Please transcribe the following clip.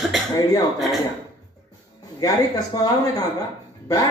Idea होता है, idea. Gary कस्पारोव ने कहा था, बैड।